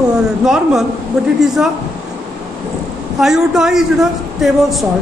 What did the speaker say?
Normal, but it is a iodized table salt.